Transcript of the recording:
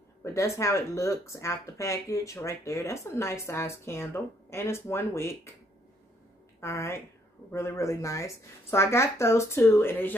But that's how it looks out the package right there. That's a nice size candle. And it's 1 wick. All right. Really, really nice. So I got those two. And as